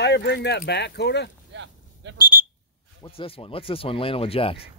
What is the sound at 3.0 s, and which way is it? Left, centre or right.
Speech, left.